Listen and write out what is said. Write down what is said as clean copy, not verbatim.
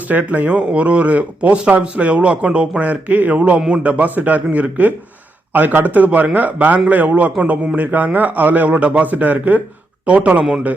ஸ்டேட்லையும் ஒரு ஒரு போஸ்ட் ஆஃபீஸில் எவ்வளோ அக்கௌண்ட் ஓப்பன் ஆயிருக்கு, எவ்வளோ அமௌண்ட் டெபாசிட் ஆயிருக்குன்னு இருக்குது. அதுக்கு அடுத்தது பாருங்கள், பேங்க்கில் எவ்வளோ அக்கௌண்ட் ஓப்பன் பண்ணியிருக்காங்க, அதில் எவ்வளோ டெபாசிட் ஆயிருக்கு, டோட்டல் அமௌண்ட்டு.